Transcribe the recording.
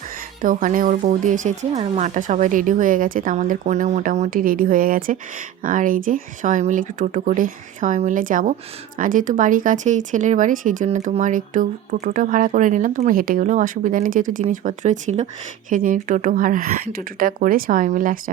তো ওখানে ওর বৌদি এসেছে আর মাটা সবাই রেডি হয়ে গেছে। তো আমাদের কনেও মোটামুটি রেডি হয়ে গেছে। আর এই যে সবাই মিলে একটু টোটো করে সবাই মিলে যাব। আর যেহেতু বাড়ির কাছেই ছেলের বাড়ি, সেই জন্য তোমার একটু টোটোটা ভাড়া করে নিলাম। তোমার হেঁটে গেলেও অসুবিধা নেই, যেহেতু জিনিসপত্রই ছিল সেই জন্য টোটোটা করে সবাই মিলে একসঙ্গে।